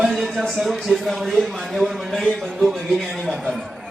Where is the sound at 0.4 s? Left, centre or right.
Centre.